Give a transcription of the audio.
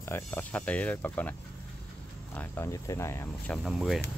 Đấy, to sát đế đấy bà con này. Đấy, to như thế này 150 này.